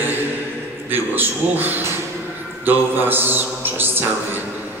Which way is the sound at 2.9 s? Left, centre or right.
Right.